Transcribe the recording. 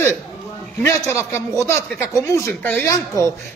Me ačharav ka muro dad, kako mužen, ka Janko,